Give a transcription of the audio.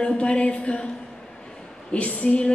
Lo parezca, y si lo